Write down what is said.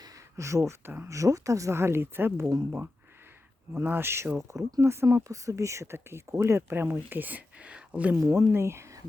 Жовта. Жовта взагалі це бомба. Вона що крупна сама по собі, що такий колір, прямо якийсь лимонний.